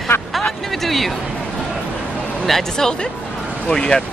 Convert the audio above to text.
Let me do you. I just hold it? Well, you have to.